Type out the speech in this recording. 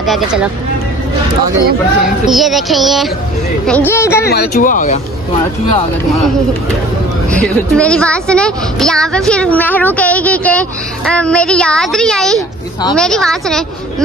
आगे आगे चलो। ये देखें, ये इधर तुम्हारा चूहा आ गया, तुम्हारा चूहा आ गया तुम्हारा। मेरी बात सुने, यहाँ पे फिर मेहरू कहेगी कि मेरी याद नहीं आई। मेरी बात सुने।